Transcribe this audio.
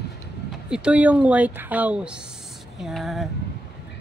Ito yung White House. Yan.